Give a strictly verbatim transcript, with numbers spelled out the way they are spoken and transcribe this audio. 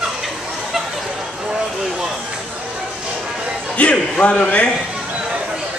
Four ugly ones. You, right over there.